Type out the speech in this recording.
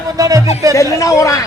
தெரியலனா ஒரு.